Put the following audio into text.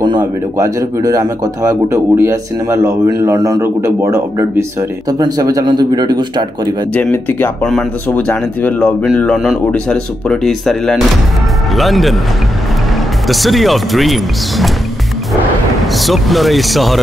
ନୂଆ ଭିଡ଼ିଓକୁ। ଆଜିର ଭିଡ଼ିଓରେ ଆମେ କଥା ହେବା ଗୋଟେ ଓଡ଼ିଆ cinema love in ଲଣ୍ଡନର ଗୋଟେ ବଡ଼ ଅପଡେଟ୍ ବିଷୟରେ। ତ ଫ୍ରେଣ୍ଡସ୍, ଏବେ ଚାଲନ୍ତୁ ଭିଡ଼ିଓଟିକୁ ଷ୍ଟାର୍ଟ କରିବା। ଯେମିତିକି ଆପଣମାନେ ତ ସବୁ ଜାଣିଥିବେ, ଲଭ୍ ଇନ୍ ଲଣ୍ଡନ ଓଡ଼ିଶାରେ ସୁପରହିଟ୍ ହେଇସାରିଲାଣି। London, the city of dreams. ସ୍ୱପ୍ନର ଏହି ସହର।